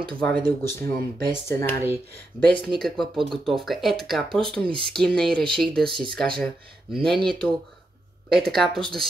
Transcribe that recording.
Това видео го снимам без сценарий, без никаква подготовка. Е така, просто ми скимна и реших да си изкажа мнението. Е така, просто да си.